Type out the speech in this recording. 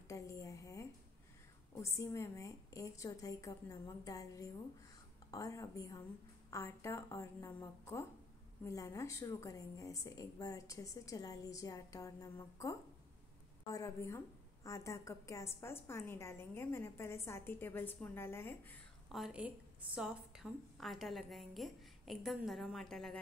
आटा लिया है, उसी में मैं 1/4 कप नमक डाल रही हूँ और अभी हम आटा और नमक को मिलाना शुरू करेंगे। ऐसे एक बार अच्छे से चला लीजिए आटा और नमक को। और अभी हम आधा कप के आसपास पानी डालेंगे। मैंने पहले 7 ही टेबलस्पून डाला है। और एक सॉफ्ट हम आटा लगाएंगे, एकदम नरम आटा लगा।